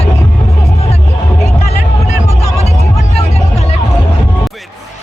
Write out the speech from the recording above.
রাখি, সুস্থ রাখি। এই কালারফুলের মতো আমাদের জীবনটাও যেন কালারফুল হয়।